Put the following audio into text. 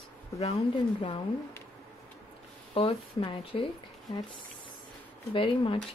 Round and Round, Earth Magic, that's very much.